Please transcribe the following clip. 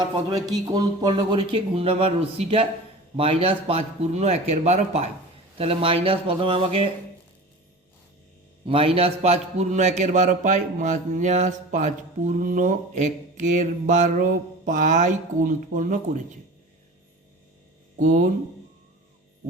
প্রথমে কি কোণ উৎপন্ন করেছে? ঘূর্ণায়মান রশ্মিটা -5.1/12 পাই। তাহলে মাইনাস, প্রথমে আমাকে -5.1/12 পাই, -5.1/12 পাই কোণ উৎপন্ন করেছে, কোণ।